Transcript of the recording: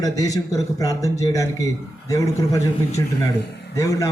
దేశం కొరకు ప్రార్థన చేయడానికి దేవుడు కృప చూపించుంటున్నాడు. దేవుడు.